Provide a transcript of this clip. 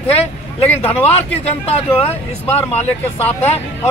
थे, लेकिन धनवार की जनता जो है इस बार माले के साथ है। और।